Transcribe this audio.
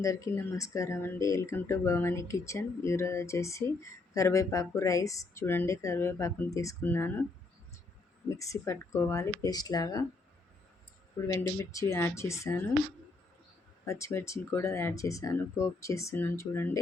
అందరికీ నమస్కారం అండి. Welcome to Bhavani kitchen. ఈరోజు వచ్చేసి కరివేపాకు రైస్. చూడండి, కరివేపాకును తీసుకున్నాను. మిక్సీ పట్టుకోవాలి పేస్ట్ లాగా. ఇప్పుడు ఎండుమిర్చి యాడ్ చేశాను, పచ్చిమిర్చిని కూడా యాడ్ చేశాను. పోపు చేస్తున్నాను చూడండి.